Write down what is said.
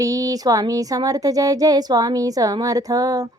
Shri Swami Samarth Jai Jai Swami Samarth.